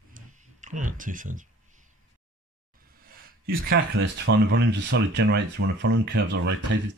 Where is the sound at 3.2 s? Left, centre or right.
Right.